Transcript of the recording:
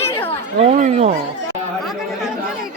ಅವನು.